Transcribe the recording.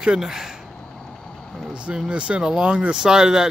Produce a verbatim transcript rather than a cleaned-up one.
Can zoom this in along the side of that.